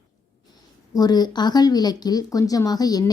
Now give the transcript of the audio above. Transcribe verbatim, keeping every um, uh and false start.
ஒரு அகல் விளக்கில் கொஞ்சமாக எண்ணெய்.